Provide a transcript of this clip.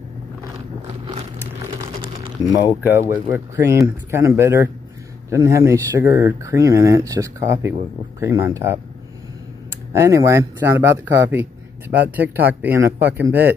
Mocha with whipped cream. It's kind of bitter. Doesn't have any sugar or cream in it. It's just coffee with whipped cream on top. Anyway, it's not about the coffee. It's about TikTok being a fucking bitch.